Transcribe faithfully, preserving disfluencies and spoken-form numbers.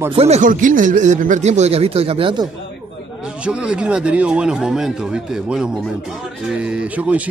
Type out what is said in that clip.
¿Fue el mejor Quilmes del, del primer tiempo de que has visto del campeonato? Yo creo que Quilmes ha tenido buenos momentos, ¿viste? Buenos momentos. Eh, yo coincido.